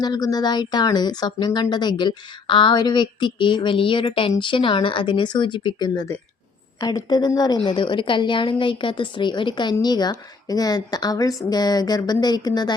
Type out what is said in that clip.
നൽകുന്നതായിട്ടാണ് സ്വപ്നം കണ്ടതെങ്കിൽ ആ ഒരു വ്യക്തിക്ക് വലിയൊരു ടെൻഷനാണ് അതിനെ സൂചിപ്പിക്കുന്നത്. അടുത്തതെന്ന് പറയുന്നത് ഒരു കല്യാണം കഴിക്കാത്ത സ്ത്രീ, ഒരു കന്യക, അവൾ ഗർഭം ധരിക്കുന്നതായി.